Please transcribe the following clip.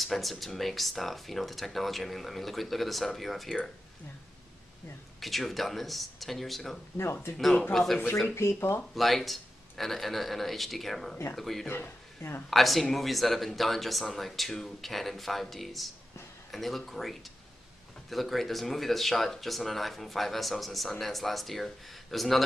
Expensive to make stuff. You know, the technology. I mean, look at the setup you have here. Yeah. Could you have done this 10 years ago? No, there'd be probably three people. Light and a HD camera. Yeah. Look what you're doing. Yeah. I've seen movies that have been done just on like two Canon 5Ds, and they look great. They look great. There's a movie that's shot just on an iPhone 5S. I was in Sundance last year. There's another.